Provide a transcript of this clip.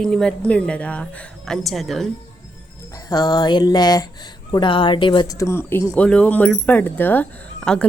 ಇನಿ ಮದ್ಮೆ ಉಂಡದ ಅಂಚಾದ್ ಎಲ್ಲೆ ಕುಡ ಅಡೆ ಬತ್ತ್ ಇಂಕುಲು ಮುಲ್ಪಡ್ದ್.